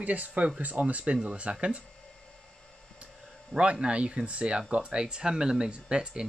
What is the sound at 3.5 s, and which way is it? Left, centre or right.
Speech, right.